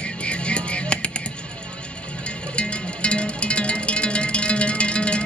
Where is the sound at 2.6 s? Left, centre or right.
Left.